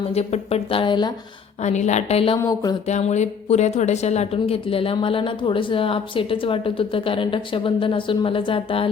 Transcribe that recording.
म्हणजे पटपट तळायला आणि लाटायला मोकळं. त्यामुळे पुऱ्या थोड्याशा लाटून घेतलेल्या. मला ना थोडंसं अपसेटच वाटत होतं, कारण रक्षाबंधन असून मला जाता आलं.